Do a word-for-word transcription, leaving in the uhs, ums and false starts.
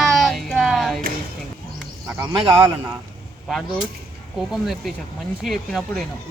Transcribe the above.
నాకు అమ్మాయి కావాలన్నా. వాడు కోపం తెప్పించకు, మంచిగా చెప్పినప్పుడు నేను.